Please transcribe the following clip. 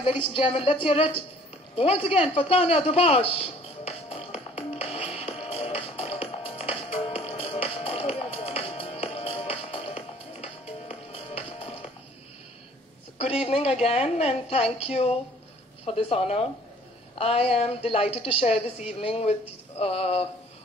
Ladies and gentlemen, let's hear it once again for Tanya Dubash. Good evening again, and thank you for this honor. I am delighted to share this evening with